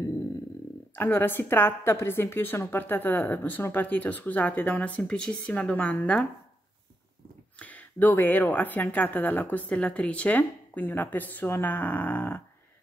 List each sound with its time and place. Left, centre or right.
0.9 s a woman's voice: left
7.5 s a woman's voice: centre